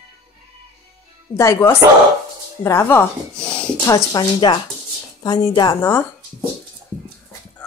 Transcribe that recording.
Daj głos. Brawo. Chodź, pani da. Pani da, no.